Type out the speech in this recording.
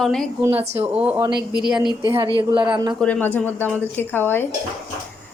অনেক গুণ আছে, ও অনেক বিরিয়ানি, তেহারি এগুলো রান্না করে মাঝে মধ্যে আমাদেরকে খাওয়ায়।